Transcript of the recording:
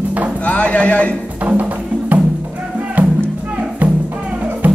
Ay, ay, ay.